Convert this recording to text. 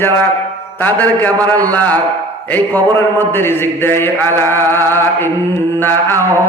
যারা, তাদেরকে আমার আল্লাহ এই কবরের মধ্যে রিজিক দেয়। আলা ইন্না।